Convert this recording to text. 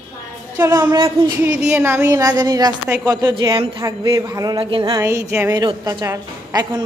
চলো আমরা এখন সিঁড়ি দিয়ে নামিয়ে, না জানি রাস্তায় কত জ্যাম থাকবে, ভালো লাগে না এই জ্যামের অত্যাচার। এখন।